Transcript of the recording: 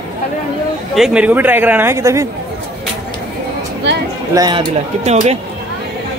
एक मेरे को भी ट्राई कराना है कितना फिर ला यहाँ दिला। कितने हो गए?